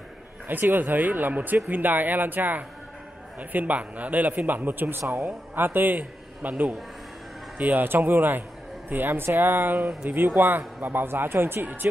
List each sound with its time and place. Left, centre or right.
0.5 s a man's voice: right
7.5 s a man's voice: right